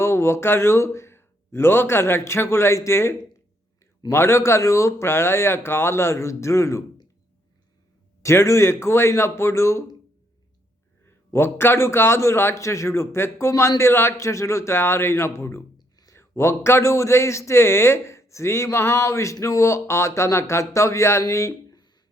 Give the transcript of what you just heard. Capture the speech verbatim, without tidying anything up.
ఒకరు లోక రక్షకులైతే మరొకరు ప్రళయకాల రుద్రులు. చెడు ఎక్కువైనప్పుడు ఒక్కడు కాదు రాక్షసుడు, పెక్కుమంది రాక్షసులు తయారైనప్పుడు ఒక్కడు ఉదయిస్తే శ్రీ మహావిష్ణువు ఆ తన కర్తవ్యాన్ని.